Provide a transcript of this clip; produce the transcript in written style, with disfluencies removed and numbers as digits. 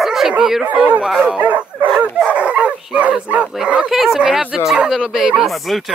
Isn't she beautiful? Wow. She is lovely. Okay, so we have the two little babies. My blue.